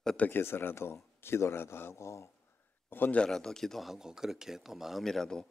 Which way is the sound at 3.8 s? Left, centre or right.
Centre.